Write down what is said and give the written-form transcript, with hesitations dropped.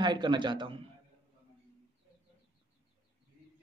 Hide करना चाहता हूँ।